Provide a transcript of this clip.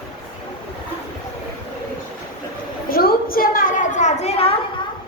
રૂપ છે મારા જાજેરા.